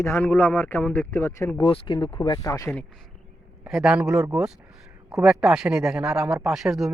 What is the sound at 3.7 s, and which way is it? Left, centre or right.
Speech, centre.